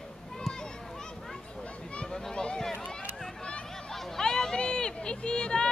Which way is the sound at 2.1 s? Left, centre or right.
Centre.